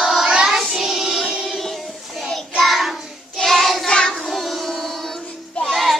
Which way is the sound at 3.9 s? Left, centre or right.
Centre.